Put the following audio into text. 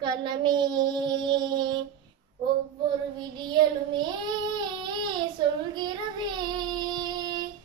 களமே. ஒவ்வொரு விடியலுமே சொல்கிறதே.